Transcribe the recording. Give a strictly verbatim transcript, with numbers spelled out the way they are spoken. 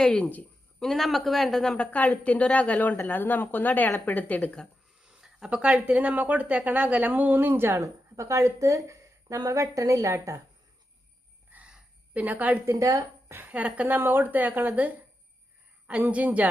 ഏഴിഞ്ച്. ഇനി നമുക്ക് വേണ്ടത് നമ്മുടെ കഴുത്തിന്റെ ഒരു അകലം ഉണ്ടല്ലോ, അത് നമുക്കൊന്ന് അടയാളപ്പെടുത്തിയെടുക്കാം. അപ്പോൾ കഴുത്തിന് നമ്മൾ കൊടുത്തേക്കണ അകലം മൂന്നിഞ്ചാണ്. അപ്പോൾ കഴുത്ത് നമ്മൾ വെട്ടണില്ല കേട്ടാ. പിന്നെ കഴുത്തിന്റെ ഇറക്കം നമ്മൾ കൊടുത്തേക്കണത് അഞ്ചിഞ്ചാണ്.